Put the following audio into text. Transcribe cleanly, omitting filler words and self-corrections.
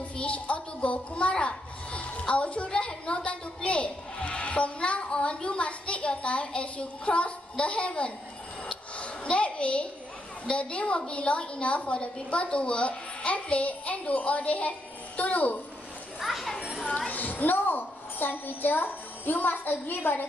Fish or to go Kumara. Our children have no time to play. From now on, you must take your time as you cross the heaven. That way, the day will be long enough for the people to work and play and do all they have to do. I have a toy. No, Sun Preacher, you must agree by the